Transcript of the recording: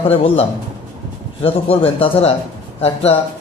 ব্যাপারে বললাম সেটা তো করবেন, তাছাড়া একটা।